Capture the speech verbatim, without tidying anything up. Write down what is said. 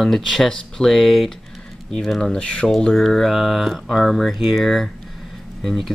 On the chest plate, even on the shoulder uh, armor here, and you can